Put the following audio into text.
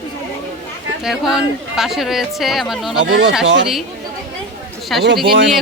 তো এখন পাশে রয়েছে আমার ননদের শাশুড়ি, শাশুড়িকে নিয়ে।